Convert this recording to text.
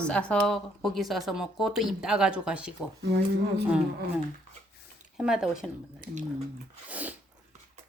싸서 고기 싸서 먹고 또 잎 따가지고 가시고. 응. 해마다 오시는 분들.